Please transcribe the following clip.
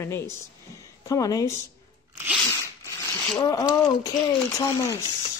An ace. Come on, Ace. Okay, Thomas.